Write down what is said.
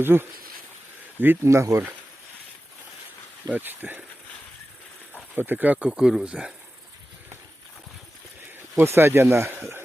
Від Нагор. Бачите, отака кукуруза. Посадяна.